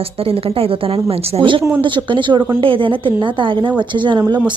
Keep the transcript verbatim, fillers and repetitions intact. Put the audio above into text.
ఎందుకంటే ఐదో తనానికి మంచిది. పూజకు ముందు చుక్కని చూడకుండా ఏదైనా తిన్నా తాగినా వచ్చే జనంలో.